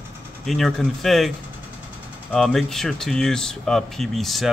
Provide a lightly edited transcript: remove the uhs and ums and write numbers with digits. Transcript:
In your config, make sure to use PB7.